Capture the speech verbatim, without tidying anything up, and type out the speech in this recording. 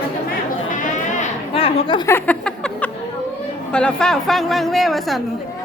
ว่าหัวก็มา พอละฟ้าวฟังว่างเว้ว่าสั่น